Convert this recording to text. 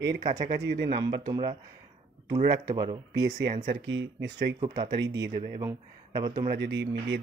এর কাছাকাছি যদি নাম্বার তোমরা তুলে রাখতে পারো, পিএসসি অ্যান্সার কি নিশ্চয়ই খুব তাড়াতাড়ি দিয়ে দেবে এবং তারপর তোমরা যদি মিলিয়ে।